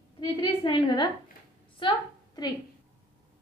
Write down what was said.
3 3 9 కదా, సో 3.